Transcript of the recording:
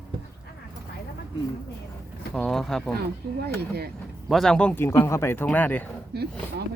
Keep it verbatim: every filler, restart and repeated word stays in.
อ๋อครับผม อ้าวคือไหวแท้ บอสสั่งพงกินก่อนเข้าไปทงหน้าเด้ หึอ๋อ